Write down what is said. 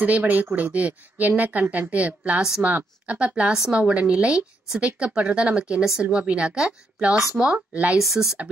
சிதைவடையக்கூடியது. என்ன content? Plasma. அப்போ பிளாஸ்மாவோட நிலை சிதைக்கப்படுறதா நமக்கு என்ன சொல்லுவோம் அப்படின்னாக்க பிளாஸ்மா லைசிஸ்.